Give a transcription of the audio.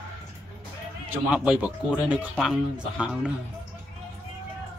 ចុះមក3ប្រកួតហើយនៅខ្លាំងសាហាវណាស់។